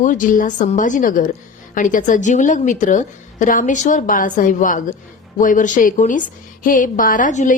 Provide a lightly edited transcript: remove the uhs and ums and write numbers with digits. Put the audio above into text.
जिल्हा संभाजीनगर आणि त्याचा जिवलग मित्र रामेश्वर बाळासाहेब वाघ, वय वर्ष 19, हे 12 जुलै.